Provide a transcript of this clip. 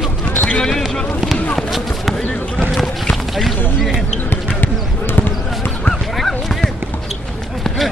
Ahí, bien.